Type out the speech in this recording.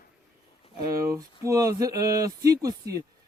По стійкості.